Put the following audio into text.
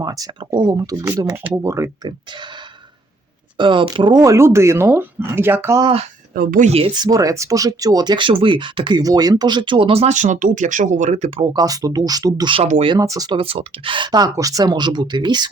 Про кого ми тут будемо говорити? Про людину, яка боєць, борець по життю. От якщо ви такий воїн по життю, однозначно тут, якщо говорити про касту душ, тут душа воїна, це 100%. Також це може бути військовий.